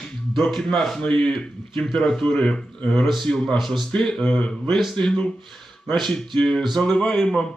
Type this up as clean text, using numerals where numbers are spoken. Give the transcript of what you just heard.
До кімнатної температури розсіл наш вистигнув. Значить, заливаємо.